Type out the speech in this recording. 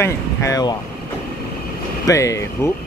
开往北湖。